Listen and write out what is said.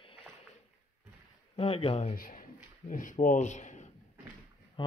Right guys, this was